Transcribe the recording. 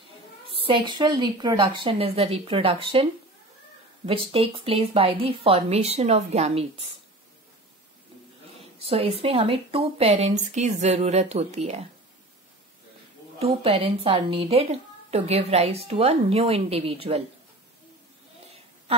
Sexual reproduction is the reproduction which takes place by the formation of gametes. So इसमें हमें two parents की जरूरत होती है। Two parents are needed to give rise to a new individual.